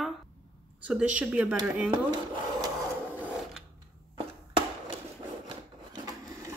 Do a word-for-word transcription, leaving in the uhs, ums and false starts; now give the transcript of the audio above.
So this should be a better angle.